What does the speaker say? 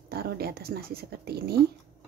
Taruh di atas nasi seperti ini.